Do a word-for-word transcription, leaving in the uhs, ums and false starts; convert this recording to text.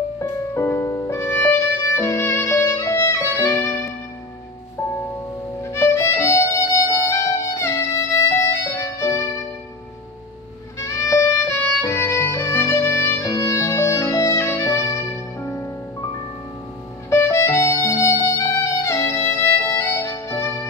(no speech)